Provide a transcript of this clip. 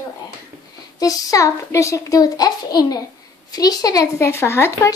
Heel erg. Het is sap, dus ik doe het even in de vriezer dat het even hard wordt.